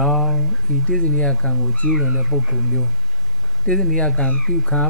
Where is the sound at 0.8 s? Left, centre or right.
Centre.